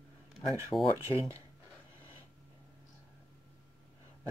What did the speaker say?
Thanks for watching.